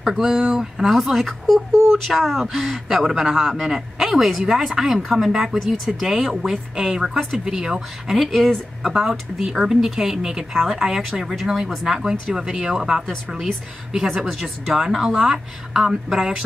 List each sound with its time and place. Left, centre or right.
0.0 s speech: centre
0.8 s speech: centre
12.4 s speech: centre
15.1 s speech: centre